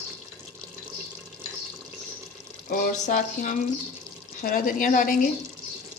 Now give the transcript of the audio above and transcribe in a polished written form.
और साथ ही हम हरा धनिया डालेंगे।